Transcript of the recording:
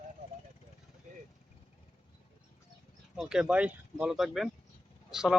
Okay bye, ভালো থাকবেন। আসসালাম।